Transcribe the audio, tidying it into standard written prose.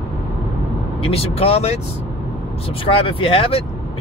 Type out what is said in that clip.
Give me some comments. Subscribe if you haven't.